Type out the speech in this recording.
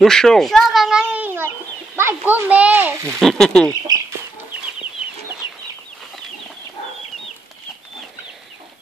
No chão. Joga, galinha. Vai comer.